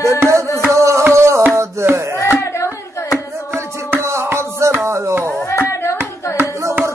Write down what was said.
Daljir baa cabsanaayo.